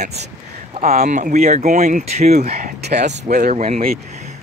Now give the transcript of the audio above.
We are going to test whether when we